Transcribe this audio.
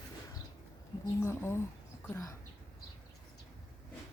Bunga oh, okra.